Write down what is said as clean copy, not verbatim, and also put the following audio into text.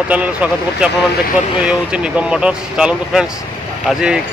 Channel ସ୍ୱାଗତ କରୁଛି। ଆପଣମାନେ ଦେଖିପାରୁଥିବେ, ଇଏ ହେଉଛି ନିଗମ ମୋଟର୍ସ। ଚାଲନ୍ତୁ ଫ୍ରେଣ୍ଡସ୍, ଆଜି।